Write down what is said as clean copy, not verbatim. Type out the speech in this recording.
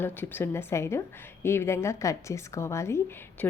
Chips ఉన్న side ఈ విధంగా కట్ చేసుకోవాలి.